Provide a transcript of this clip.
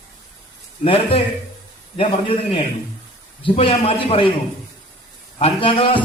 നേരത്തെ ഞാൻ പറഞ്ഞിരുന്നത് എങ്ങനെയായിരുന്നു, പക്ഷെ ഇപ്പൊ ഞാൻ മാറ്റി പറയുന്നു. അഞ്ചാം ക്ലാസ്.